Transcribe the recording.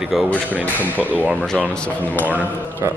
To go. We're just going to need to come put the warmers on and stuff in the morning. Got